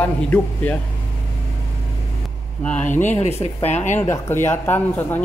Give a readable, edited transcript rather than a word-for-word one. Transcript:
Hidup ya. Nah, ini listrik PLN udah kelihatan contohnya.